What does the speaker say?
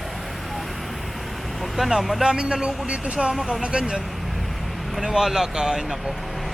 Huwag ka na, madaming naloko dito sa Macau na ganyan. Maniwala ka, ay nako.